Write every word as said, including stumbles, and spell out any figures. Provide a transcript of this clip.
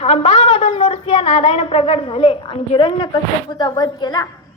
खांबामधून नृसिंह नारायण प्रगट झाले आणि हिरण्यकश्यपूचा वध केला.